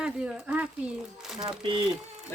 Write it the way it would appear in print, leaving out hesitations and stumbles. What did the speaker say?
5 เดือน 5 ปี 5 ปี